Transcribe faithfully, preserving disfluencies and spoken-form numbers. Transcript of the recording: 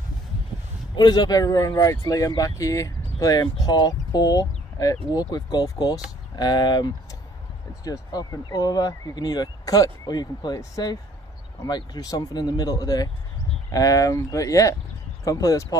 What is up, everyone? Right, it's Liam back here playing par four at Warkworth Golf Course. Um, it's just up and over. You can either cut or you can play it safe. I might do something in the middle today. Um, but yeah, come play this par.